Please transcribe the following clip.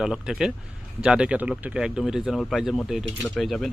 Catalogue থেকে, যাদের catalogue থেকে একদমই রিজনেবল প্রাইসের মধ্যে এই ড্রেসগুলো পেয়ে যাবেন।